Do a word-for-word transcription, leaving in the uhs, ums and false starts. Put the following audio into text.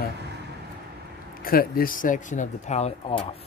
Cut this section of the pallet off.